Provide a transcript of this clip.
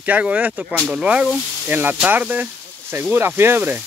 ¿Qué hago esto? Cuando lo hago en la tarde, segura fiebre.